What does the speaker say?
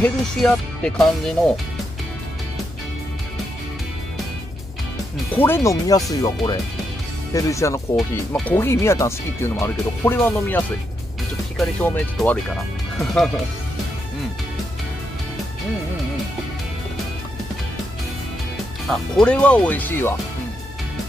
ヘルシアって感じの、これ飲みやすいわ、これ。ヘルシアのコーヒー。まあ、コーヒーミヤタン好きっていうのもあるけど、これは飲みやすい。ちょっと光照明ちょっと悪いかな。あ、これは美味しいわ。